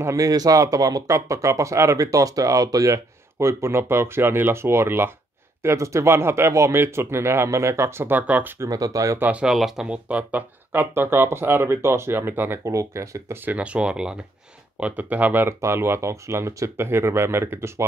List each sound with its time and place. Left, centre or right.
0.0 s speech: right
3.3 s speech: right
5.6 s speech: right
8.6 s speech: right
9.2 s speech: right
9.5 s speech: centre
9.8 s speech: right
10.7 s speech: right
12.6 s speech: right
13.5 s speech: right
14.8 s speech: right
15.4 s speech: right